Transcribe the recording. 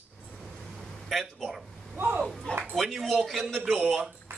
At the bottom. Whoa! When you walk in the door,